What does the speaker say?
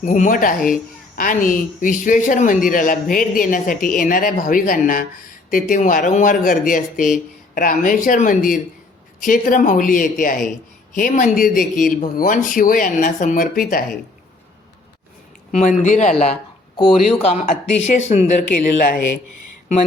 घुमट आहे आणि विश्वेश्वर मंदिराला भेट देण्यासाठी येणाऱ्या भाविकांना तेथे वारंवार गर्दी असते. रामेश्वर मंदिर क्षेत्र माहुली येथे आहे. हे मंदिर देखील भगवान शिव यांना समर्पित आहे. मंदिराला कोरीव काम अतिशय सुंदर केलेलं आहे.